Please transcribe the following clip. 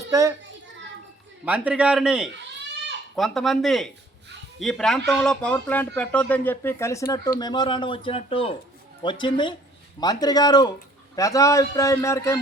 వస్తే మంత్రి గారిని కొంతమంది ఈ ప్రాంతంలో పవర్ ప్లాంట్ పెట్టొద్దని చెప్పి కలిసినట్టు మెమోరాండం వచ్చినట్టు వచ్చింది. మంత్రి గారు ప్రజా అభిప్రాయం మేరకే.